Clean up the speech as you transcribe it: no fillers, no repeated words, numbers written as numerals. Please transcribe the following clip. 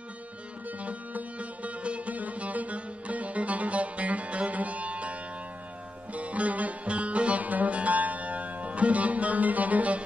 (no speech)